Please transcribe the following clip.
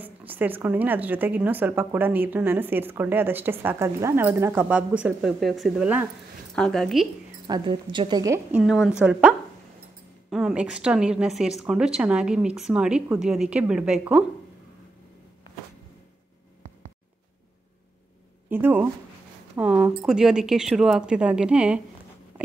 ಸೇರಿಸ್ಕೊಂಡಿದ್ದೀನಿ. ಅದ್ರ ಜೊತೆಗೆ ಇನ್ನೂ ಸ್ವಲ್ಪ ಕೂಡ ನೀರನ್ನ ನಾನು ಸೇರಿಸ್ಕೊಂಡೆ. ಅದಷ್ಟೇ ಸಾಕಾಗಿಲ್ಲ, ನಾವು ಅದನ್ನು ಕಬಾಬ್ಗೂ ಸ್ವಲ್ಪ ಉಪಯೋಗಿಸಿದ್ವಲ್ಲ, ಹಾಗಾಗಿ ಅದ್ರ ಜೊತೆಗೆ ಇನ್ನೂ ಒಂದು ಸ್ವಲ್ಪ ಎಕ್ಸ್ಟ್ರಾ ನೀರನ್ನ ಸೇರಿಸ್ಕೊಂಡು ಚೆನ್ನಾಗಿ ಮಿಕ್ಸ್ ಮಾಡಿ ಕುದಿಯೋದಕ್ಕೆ ಬಿಡಬೇಕು. ಇದು ಕುದಿಯೋದಕ್ಕೆ ಶುರು ಆಗ್ತಿದ್ದಾಗೇ.